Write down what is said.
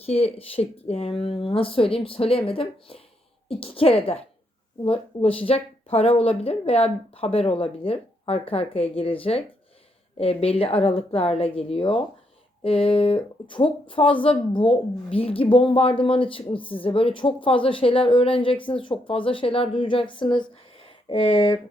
Nasıl söyleyeyim, söyleyemedim. İki kere de ulaşacak para olabilir veya haber olabilir. Arka arkaya gelecek. Belli aralıklarla geliyor. Çok fazla bilgi bombardımanı çıkmış size. Böyle çok fazla şeyler öğreneceksiniz. Çok fazla şeyler duyacaksınız.